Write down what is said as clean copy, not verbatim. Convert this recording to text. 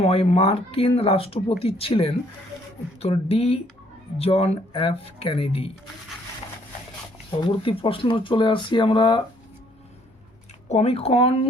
সময় মার্কিন রাষ্ট্রপতি ছিলেন? উত্তর ডি, জন এফ কেনেডি। পরবর্তী প্রশ্ন চলে আসি আমরা। কমিকন।